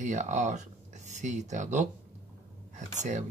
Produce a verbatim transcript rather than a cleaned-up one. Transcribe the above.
هي R theta dot هتساوي.